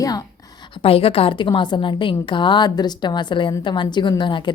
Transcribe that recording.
పైగా కార్తీక మాసం అంటే ఇంకా అదృష్టం, అసలు ఎంత మంచిగా ఉందో నాకైతే.